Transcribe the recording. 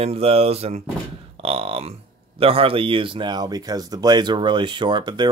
Into those, and they're hardly used now because the blades are really short, but they